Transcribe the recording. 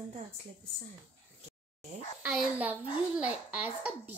Dance like the sun. Okay? I love you like as a bee.